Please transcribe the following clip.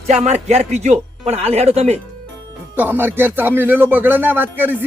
ચા માર ઘેર પીજો, પણ હાલ હેડો તમે. તો અમાર ઘેર ચા મિલેલો બગડે ના વાત કરી.